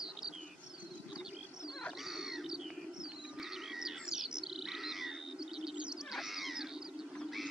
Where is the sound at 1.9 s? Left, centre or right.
Centre.